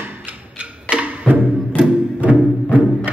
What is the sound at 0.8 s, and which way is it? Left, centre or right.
Music, centre.